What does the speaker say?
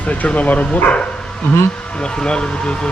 Це чорнова робота. Угу. На фіналі буде.